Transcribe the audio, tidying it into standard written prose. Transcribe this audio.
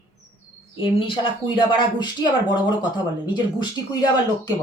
এমনি শালা কুইরা বাড়া গোষ্ঠী আবার বড় বড় কথা বলে, নিজের গোষ্ঠী কুইরা আবার লোককে বলে।